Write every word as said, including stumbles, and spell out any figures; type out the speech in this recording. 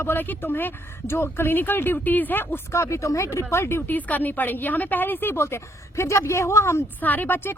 बोला कि तुम्हें जो क्लिनिकल ड्यूटीज है, उसका भी तुम्हें ट्रिपल ड्यूटीज करनी पड़ेंगी। हमें पहले से ही बोलते हैं। फिर जब ये हुआ, हम सारे बच्चे।